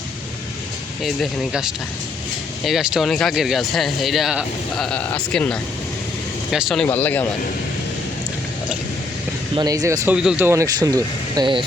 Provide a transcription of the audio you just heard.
এই দেখেন এই গাছটা, এই গাছটা অনেক আগের গাছ, হ্যাঁ এটা আজকের না। গাছটা অনেক ভালো লাগে আমার, মানে এই জায়গায় ছবি তুলতেও অনেক সুন্দর।